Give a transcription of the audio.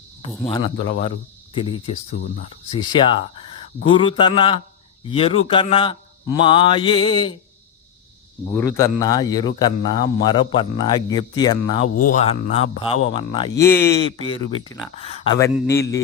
భూమానందుల వారు తెలియచేస్తూ ఉన్నారు. శిష్య, గురుతన ఎరుకన మాయే. గురుతన్నా ఎరుకన్నా మరపన్నా జ్ఞప్తి అన్నా ఊహ అన్నా భావమన్నా ఏ పేరు పెట్టినా అవన్నీ.